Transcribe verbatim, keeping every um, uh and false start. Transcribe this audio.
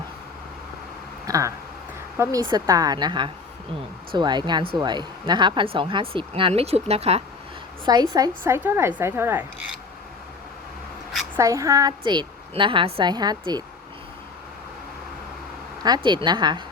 อ่ะเพราะมี star นะคะอืมสวยงานสวยนะคะพันสองห้าสิบงานไม่ชุบนะคะ ไซส์ไซส์ไซส์เท่าไหร่ไซส์เท่าไหร่ ไซส์ห้าเจ็ดนะคะไซส์ห้าเจ็ด ห้าเจ็ดนะคะ